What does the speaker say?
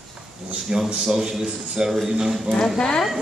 Those young socialists, etc., you know. Boom.